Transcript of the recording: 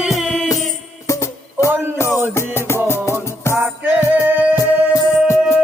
অন্য জীবন থাকে।